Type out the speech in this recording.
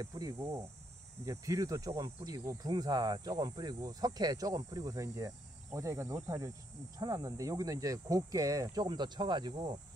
뿌리고 이제 비료도 조금 뿌리고 붕사 조금 뿌리고 석회 조금 뿌리고서 이제 어제 이거 로타리를 쳐놨는데 여기는 이제 곱게 조금 더 쳐가지고.